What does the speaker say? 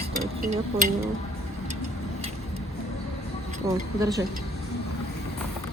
Кстати, я поняла. О, держи.